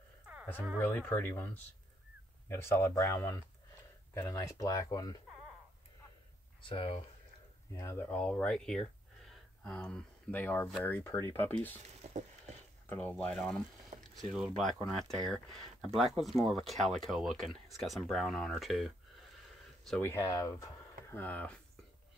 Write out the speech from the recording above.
Got some really pretty ones. Got a solid brown one. Got a nice black one. So, yeah, they're all right here. They are very pretty puppies. Put a little light on them. See the little black one right there. The black one's more of a calico looking. It's got some brown on her too. So we have